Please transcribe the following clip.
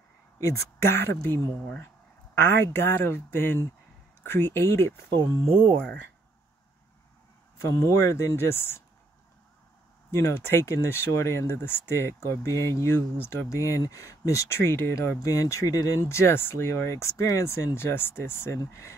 It's gotta be more. I gotta have been created for more. For more than just, you know, taking the short end of the stick or being used or being mistreated or being treated unjustly or experiencing injustice and